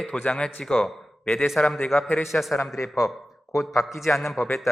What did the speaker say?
도장을 찍어 메대 사람들과 페르시아 사람들의 법, 곧 바뀌지 않는 법에